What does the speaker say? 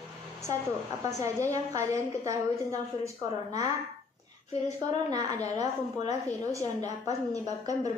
1. Apa saja yang kalian ketahui tentang virus corona? Virus corona adalah kumpulan virus yang dapat menyebabkan